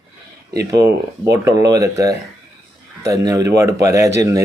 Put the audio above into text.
ഇപ്പോൾ ബോട്ടുള്ളവരൊക്കെ തന്നെ ഒരുപാട് പരാജയം.